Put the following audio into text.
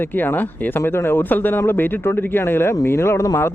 നിൽക്കുകയാണ്. ഈ സമയത്ത് ഒരു സ്ഥലത്ത് തന്നെ നമ്മൾ ബെയ്റ്റ് ഇട്ടുകൊണ്ടിരിക്കുകയാണെങ്കിൽ മീനുകൾ അവിടെ നിന്ന്.